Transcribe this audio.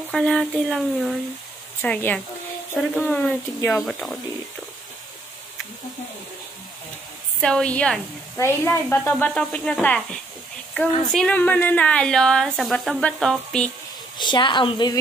Kalahati lang yun. So, yan. Sorry kung mga tigyabat ako dito. So, yun. Rayla, bato-bato pick na tayo. Kung sino mananalo sa bato-bato pick, siya ang bibigyan.